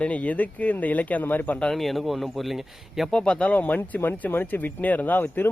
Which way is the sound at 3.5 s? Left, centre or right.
Left.